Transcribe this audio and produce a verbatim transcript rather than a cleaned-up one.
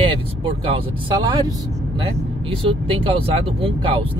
Greves por causa de salários, né? Isso tem causado um caos.